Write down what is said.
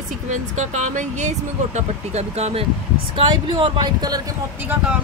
Sequence का काम है, ये इसमें गोटा पट्टी का भी काम है, स्काई ब्लू और व्हाइट कलर के मोती का काम।